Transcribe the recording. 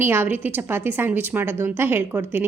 ಯಾವ ರೀತಿ ಚಪಾತಿ ಸ್ಯಾಂಡ್ವಿಚ್ ಮಾಡೋದು ಅಂತ ಹೇಳ್ಕೊಡ್ತೀನಿ.